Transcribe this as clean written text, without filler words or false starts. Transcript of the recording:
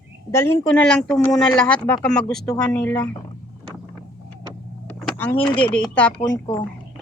Dalhin ko na lang to muna lahat, baka magustuhan nila. Ang hindi, di itapon ko.